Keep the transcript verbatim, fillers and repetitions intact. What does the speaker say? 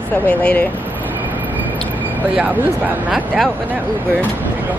Subway later. But y'all, we was about knocked out on that Uber.